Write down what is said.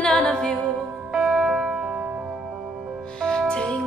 None of you. Take